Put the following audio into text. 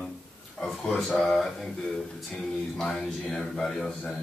Of course, I think the team needs my energy and everybody else's energy.